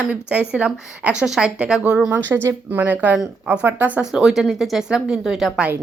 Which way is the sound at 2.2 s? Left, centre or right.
Right.